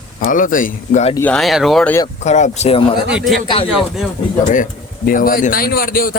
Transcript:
હાલો તઈ ગાડી અહીંયા રોડ એક ખરાબ છે અમારે. અરે બે વાગે. ત્રણ વાર દેવ.